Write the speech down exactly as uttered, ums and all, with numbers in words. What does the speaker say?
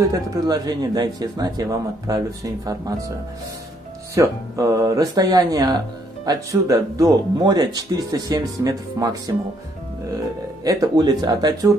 Это предложение, дайте знать, я вам отправлю всю информацию. Все, расстояние отсюда до моря четыреста семьдесят метров максимум. Это улица Ататюрка.